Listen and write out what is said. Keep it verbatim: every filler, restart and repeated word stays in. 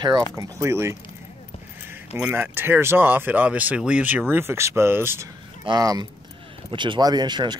Tear off completely. And when that tears off, it obviously leaves your roof exposed, um, which is why the insurance